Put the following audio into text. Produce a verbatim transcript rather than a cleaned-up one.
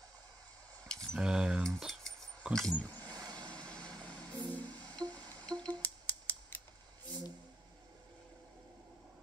And continue.